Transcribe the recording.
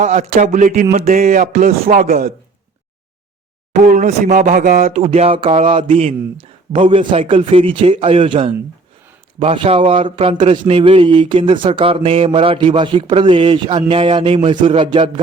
आजच्या बुलेटिनमध्ये आपलं स्वागत. पूर्ण सीमा भागात उद्या काळा दिन, भव्य सायकल फेरीचे आयोजन. भाषावार प्रांतरचनेवेळी केंद्र सरकारने मराठी भाषिक प्रदेश अन्यायाने म्हैसूर राज्यात.